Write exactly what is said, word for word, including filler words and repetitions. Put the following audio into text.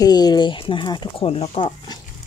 เลยนะคะทุกคนแล้วก็